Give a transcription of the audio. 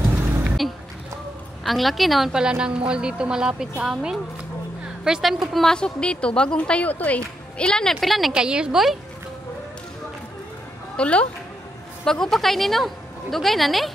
Eh, ang laki naman pala ng mall dito malapit sa amin. First time ko pumasok dito, bagong tayo to eh. Ilan na, pila na ka years, boy? Tulo? Bago pa kay nino. Dugay na ni.